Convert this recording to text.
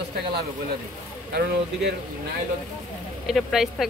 10 টাকা লাভে বলে দিই, কারণ ওদিকের নাইলন। এটা প্রাইস থাকবে।